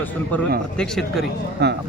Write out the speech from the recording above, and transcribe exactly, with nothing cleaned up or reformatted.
असून पर प्रत्येक शेतकरी. हां.